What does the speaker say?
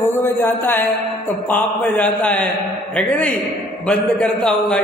भोग में जाता है तो पाप में जाता है, है कि नहीं? बंद करता होगा।